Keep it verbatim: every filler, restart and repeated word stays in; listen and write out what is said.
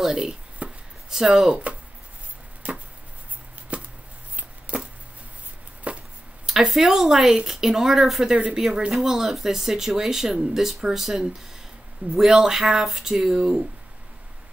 So I feel like in order for there to be a renewal of this situation, this person will have to